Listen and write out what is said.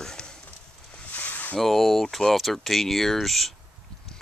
Oh, 12, 13 years.